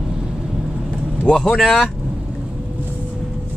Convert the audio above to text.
وهنا.